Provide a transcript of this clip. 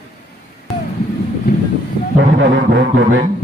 অভিবাদন গ্রহণ করবেন।